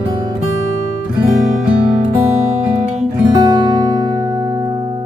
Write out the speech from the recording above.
(no speech)